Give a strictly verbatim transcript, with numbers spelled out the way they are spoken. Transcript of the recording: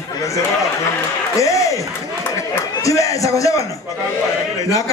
Eh. Chibesa gose bono.